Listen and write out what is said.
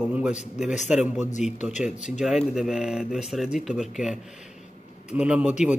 Comunque deve stare un po' zitto, cioè sinceramente deve stare zitto perché non ha motivo.